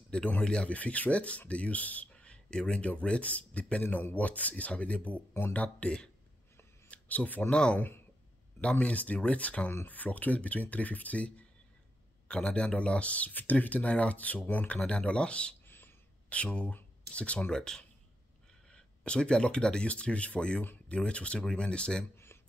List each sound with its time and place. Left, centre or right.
0.4 s speech: centre
0.7 s speech: left
2.1 s a man's voice: left
3.8 s speech: left
8.5 s speech: left
14.8 s speech: centre
15.6 s a sound: left
16.3 s speech: left
17.5 s speech: centre
22.1 s a sound: left